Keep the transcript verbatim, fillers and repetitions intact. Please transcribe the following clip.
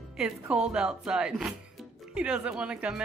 It's cold outside. He doesn't want to come in.